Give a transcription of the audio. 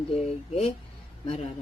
되게 말하라.